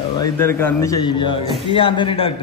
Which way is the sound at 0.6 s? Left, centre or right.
Centre.